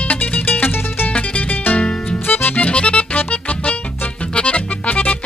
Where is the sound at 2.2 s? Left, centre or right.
Left.